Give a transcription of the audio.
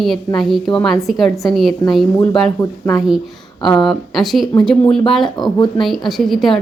येत नाही किंवा मानसिक अडचणी येत नाही, मूलबाळ होत नाही, अशी म्हणजे मूलबाळ होत नाही अशी जिथे.